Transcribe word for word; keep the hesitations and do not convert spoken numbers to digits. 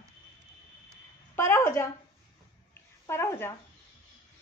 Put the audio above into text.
परा हो जा, परा हो जा।